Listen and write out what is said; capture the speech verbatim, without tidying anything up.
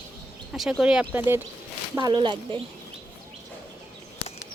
আশা করি আপনাদের ভালো লাগবে।